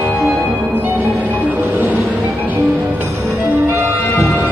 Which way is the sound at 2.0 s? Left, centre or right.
Centre.